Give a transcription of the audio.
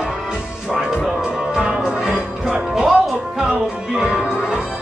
Try some of column A, try all of column B.